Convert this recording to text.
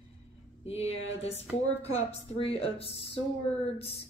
Yeah, this Four of Cups, Three of Swords.